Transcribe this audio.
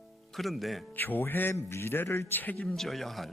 그런데 교회 미래를 책임져야 할